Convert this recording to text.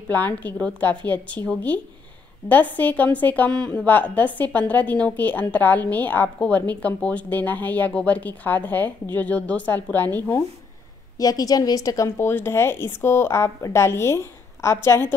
Plant की growth काफ़ी अच्छी होगी। 10 से कम से कम 10 से 15 दिनों के अंतराल में आपको वर्मी कंपोस्ट देना है, या गोबर की खाद है जो 2 साल पुरानी हो, या kitchen waste compost है, इसको आप डालिए। आप चाहें तो।